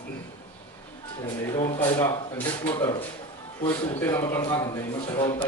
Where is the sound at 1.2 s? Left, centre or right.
Centre.